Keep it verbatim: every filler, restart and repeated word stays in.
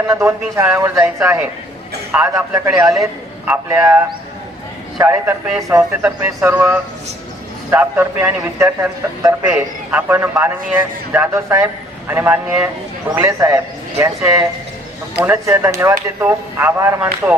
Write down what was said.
त्यांना दोन तीन शाळांवर जायचं आहे. आज आपल्याकडे आलेत. आपल्या शाळेतर्फे, संस्थेतर्फे, सर्व स्टाफतर्फे आणि विद्यार्थ्यांतर्फे आपण माननीय जाधव साहेब आणि माननीय उगले साहेब यांचे पुनश्च धन्यवाद देतो, आभार मानतो.